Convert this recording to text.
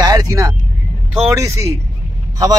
Tyre थी ना, थोड़ी सी हवा।